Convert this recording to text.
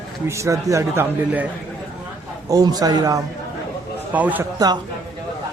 विश्रांतीसाठी थांबलेले आहे. ओम साईराम. पाहू शकता.